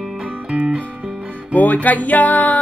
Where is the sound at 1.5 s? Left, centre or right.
Left.